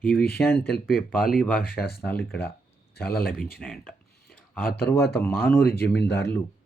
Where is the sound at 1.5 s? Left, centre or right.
Left.